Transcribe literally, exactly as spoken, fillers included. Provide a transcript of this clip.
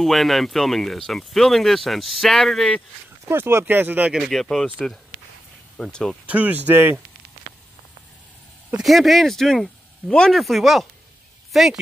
When I'm filming this. I'm filming this on Saturday. Of course, the webcast is not gonna get posted until Tuesday. But the campaign is doing wonderfully well. Thank you.